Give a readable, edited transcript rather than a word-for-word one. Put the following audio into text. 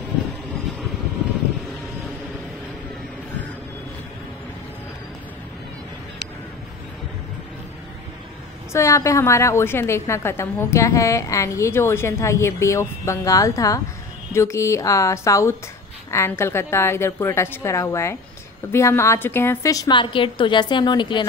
यहाँ पे हमारा ओशन देखना ख़त्म हो गया है। एंड ये जो ओशन था ये बे ऑफ बंगाल था, जो कि साउथ एंड कलकत्ता इधर पूरा टच करा हुआ है। अभी हम आ चुके हैं फ़िश मार्केट। तो जैसे हम लोग निकले।